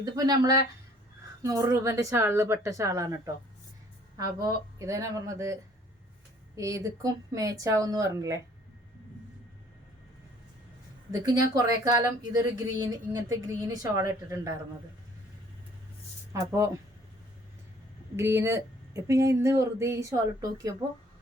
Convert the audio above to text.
ഇതിപ്പോൾ നമ്മളെ 100 രൂപേന്റെ ഷാളിൽ പെട്ട ഷാളാണ് കേട്ടോ. അപ്പോൾ ഇതാണ് പറഞ്ഞത്, ഏതൊക്കും മേച്ചാവെന്ന് പറഞ്ഞില്ലേ. ഇതൊക്കെ ഞാൻ കുറേ കാലം ഇതൊരു ഗ്രീൻ, ഇങ്ങനത്തെ ഗ്രീന് ഷാൾ ഇട്ടിട്ടുണ്ടായിരുന്നത്. അപ്പോൾ ഗ്രീന് ഇപ്പം ഞാൻ ഇന്ന് വെറുതെ ഈ ഷാൾ ഇട്ട് നോക്കിയപ്പോൾ.